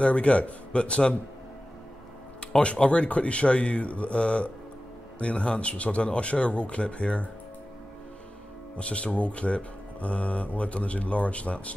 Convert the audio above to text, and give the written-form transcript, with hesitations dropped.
There we go. But I'll really quickly show you the enhancements I've done. I'll show a raw clip here. That's just a raw clip. All I've done is enlarge that.